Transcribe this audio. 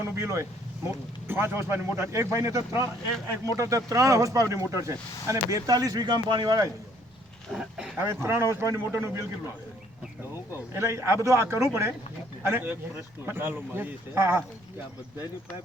Bill હોય, 5 horse પાવરની motor. એક ભાઈને તો ત્રણ, એક મોટર તો 3 હોર્સ પાવરની મોટર છે અને 42 વીઘામાં પાણી વાળા છે. હવે 3 હોર્સ પાવરની મોટરનું બિલ કેટલું આવે? એટલે આ બધું આ કરવું પડે અને એક પ્રશ્ન ચાલુમાં એ છે હા. કે આ બધાની પાઇપ.